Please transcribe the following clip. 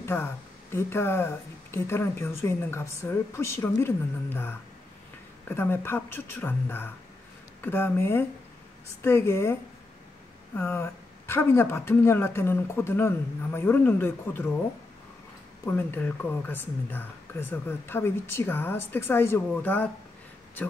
데이터라는 변수에 있는 값을 push로 밀어 넣는다. 그 다음에 팝 추출한다. 그 다음에 스택에 top이냐 bottom이냐를 나타내는 코드는 아마 이런 정도의 코드로 보면 될 것 같습니다. 그래서 그 top의 위치가 스택 사이즈보다 적